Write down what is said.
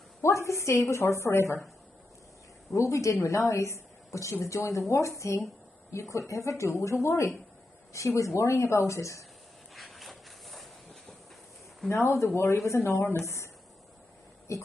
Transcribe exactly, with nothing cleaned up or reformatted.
What if it stayed with her forever? Ruby didn't realise, but she was doing the worst thing you could ever do with a worry. She was worrying about it. Now the worry was enormous. It